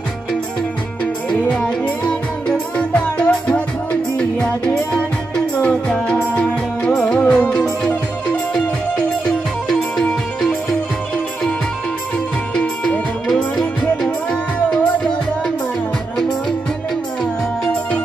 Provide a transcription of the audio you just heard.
આજે આનંદનો દાડો ફતુજી, આજે આનંદનો દાડો. રમણ ખેલવા ઓ દાદા મારા, રમણ ખેલવા.